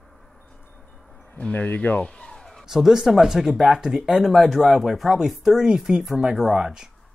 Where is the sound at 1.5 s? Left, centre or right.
Left.